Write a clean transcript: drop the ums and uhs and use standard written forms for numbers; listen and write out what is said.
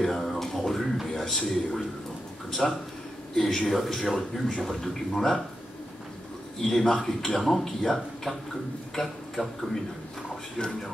En revue, mais assez comme ça, et j'ai retenu, mais je n'ai pas le document là, il est marqué clairement qu'il y a quatre cartes communales. Alors, s'il y a une erreur.